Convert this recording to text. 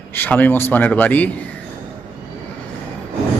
শামীম ওসমানের বাড়ি।